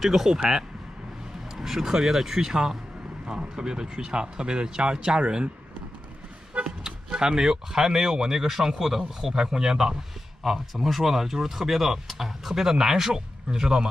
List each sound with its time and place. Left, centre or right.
0.0 s speech: centre
1.5 s speech: centre; by 5.5 s right
6.8 s speech: centre
10.7 s speech: centre